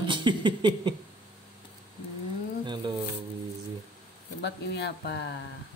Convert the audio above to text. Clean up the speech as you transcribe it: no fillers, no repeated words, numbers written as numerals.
Aduh, busy. Tebak ini apa?